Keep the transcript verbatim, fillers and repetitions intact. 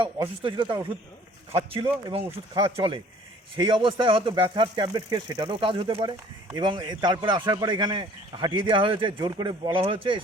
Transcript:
অসুস্থ ছিল, তার ওষুধ খাচ্ছিল এবং ওষুধ খাওয়া চলে, সেই অবস্থায় হয়তো ব্যথার ট্যাবলেট খেয়ে সেটারও কাজ হতে পারে। এবং এ- তারপরে আসার পরে এখানে হাঁটিয়ে দেওয়া হয়েছে, জোর করে বলা হয়েছে।